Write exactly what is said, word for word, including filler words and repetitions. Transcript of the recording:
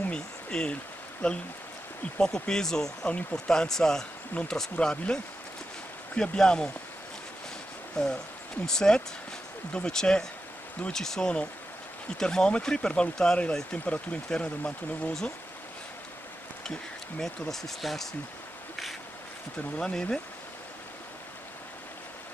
E la, il poco peso ha un'importanza non trascurabile. Qui abbiamo eh, un set dove, dove ci sono i termometri per valutare le temperature interne del manto nevoso, che metto ad assestarsi all'interno della neve.